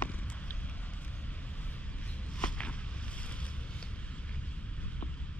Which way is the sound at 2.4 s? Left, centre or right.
Left.